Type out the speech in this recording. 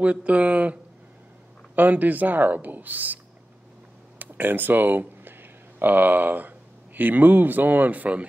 With the undesirables. And so he moves on from